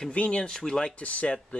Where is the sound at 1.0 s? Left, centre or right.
Left.